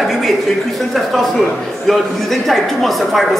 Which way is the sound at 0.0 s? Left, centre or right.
Centre.